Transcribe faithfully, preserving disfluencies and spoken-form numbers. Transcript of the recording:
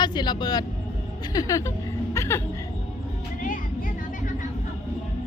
สิระเบิด